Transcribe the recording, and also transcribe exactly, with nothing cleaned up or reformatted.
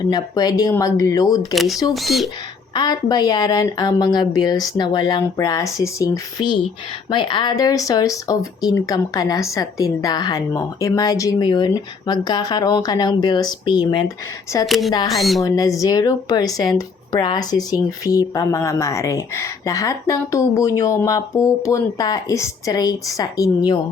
Na pwedeng mag-load kay Suki at bayaran ang mga bills na walang processing fee. May other source of income ka na sa tindahan mo. Imagine mo yun, magkakaroon ka ng bills payment sa tindahan mo na zero percent processing fee pa, mga mare. Lahat ng tubo nyo mapupunta straight sa inyo.